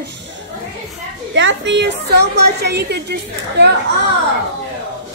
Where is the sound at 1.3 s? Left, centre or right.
Right.